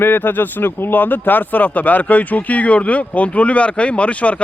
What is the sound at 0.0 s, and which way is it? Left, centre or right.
Speech, left.